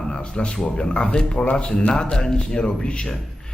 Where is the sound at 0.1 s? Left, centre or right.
Left.